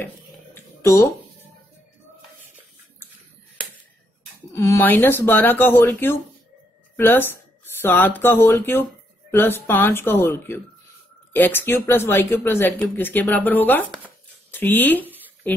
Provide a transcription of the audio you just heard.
तो -12 का whole cube plus 7 का whole cube plus 5 का whole cube, x cube plus y cube plus z cube किसके बराबर होगा? 3।